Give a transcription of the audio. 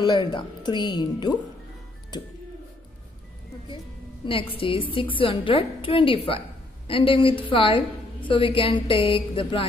എഴുതാം 3 into 2. Okay. Next is 625, ending with 5. So we can take the prime.